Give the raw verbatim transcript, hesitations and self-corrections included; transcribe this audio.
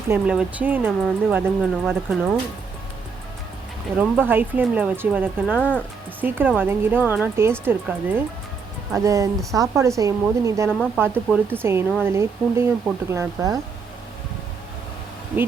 ஃப்ளேமில் வச்சு நம்ம வந்து வதங்கணும் வதக்கணும். ரொம்ப ஹை ஃப்ளேமில் வச்சு வதக்குனா சீக்கிரம் வதங்கிடும், ஆனால் டேஸ்ட் இருக்காது. அதை இந்த சாப்பாடு செய்யும் போது நிதானமாக பார்த்து பொறுத்து செய்யணும். அதிலேயே பூண்டையும் போட்டுக்கலாம். இப்போ.